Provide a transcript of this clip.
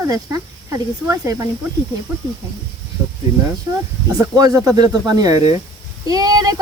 দেশ না, খালি কিছু পয়সা পানি পড়তেই থাকে পড়তেই থাকে। সত্যি না? সত্যি। আচ্ছা, কয় জাতা দিলে তোর পানি আয় রে? এ রে।